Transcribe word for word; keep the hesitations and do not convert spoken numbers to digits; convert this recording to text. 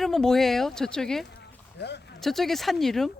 이름은 뭐예요? 저쪽에? 저쪽에 산 이름?